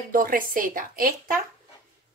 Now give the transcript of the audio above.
Dos recetas. Esta